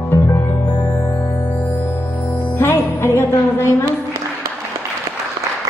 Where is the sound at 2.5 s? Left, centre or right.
Left.